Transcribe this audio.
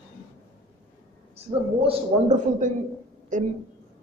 This is the most wonderful thing in